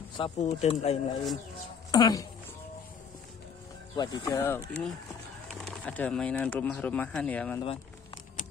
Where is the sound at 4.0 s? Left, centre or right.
Centre.